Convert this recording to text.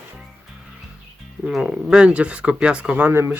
No, będzie wszystko piaskowane.